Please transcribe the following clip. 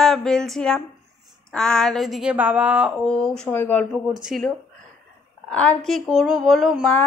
বেলছিলাম, আর ওইদিকে বাবা ও সবাই গল্প করছিল। আর কি করবো বলো, মা।